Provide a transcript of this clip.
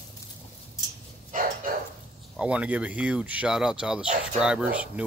I want to give a huge shout out to all the subscribers, new